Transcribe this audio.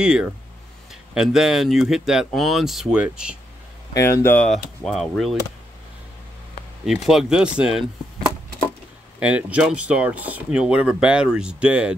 Here, and then you hit that on switch, and wow, really? You plug this in, and it jump starts, you know, whatever battery's dead.